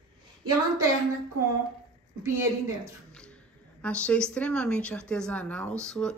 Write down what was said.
E a lanterna com um pinheirinho dentro. Achei extremamente artesanal sua